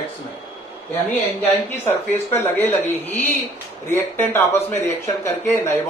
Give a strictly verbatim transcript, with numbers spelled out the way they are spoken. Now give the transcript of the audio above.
में, यानी एंजाइम की सरफेस पे लगे लगे ही रिएक्टेंट आपस में रिएक्शन करके नए।